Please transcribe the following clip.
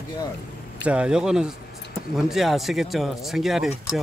자, 요거는 뭔지 아시겠죠? 성게알이.